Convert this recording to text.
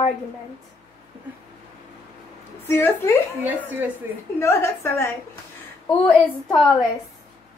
Argument. Seriously? Yes, seriously. No, that's a lie. Who is the tallest?